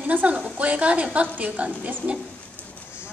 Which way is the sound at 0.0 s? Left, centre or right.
Right.